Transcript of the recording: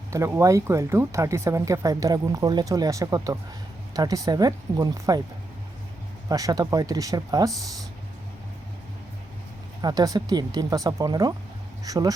তাহলে Y equal to 37কে 5 দ্বারা গুণ করলে চলে আসে কত? 37 গুণ 5, 5 সাতা 35-এর 5, হাতে আছে 3, 3 পাঁচা 15, 16।